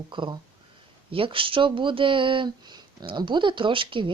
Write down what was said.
Якщо буде трошки.